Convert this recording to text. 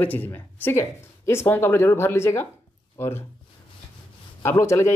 चीज़ में, ठीक है। इस फॉर्म को आप लोग जरूर भर लीजिएगा और आप लोग चले जाइए।